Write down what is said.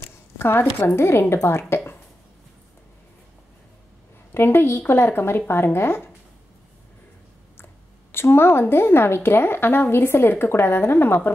காதுக்கு வந்து ரெண்டு பார்ட்டு, ரெண்டும் ஈக்குவலாக இருக்க மாதிரி பாருங்கள். சும்மா வந்து நான் வைக்கிறேன், ஆனால் விரிசல் இருக்கக்கூடாது, அதனால் நம்ம அப்புறம்.